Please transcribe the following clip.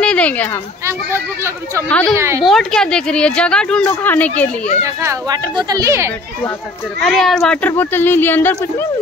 नहीं देंगे हम। हमको बहुत भूख लग रही है। हाँ तो बोट क्या देख रही है, जगह ढूंढो खाने के लिए। जगह वाटर बोतल ली है? अरे यार वाटर बोतल नहीं ली, अंदर कुछ नहीं।